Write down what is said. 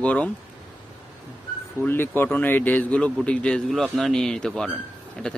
গরম, ফুললি কটনের এই ড্রেসগুলো, বুটিক ড্রেসগুলো আপনারা নিয়ে নিতে পারেন। এটা।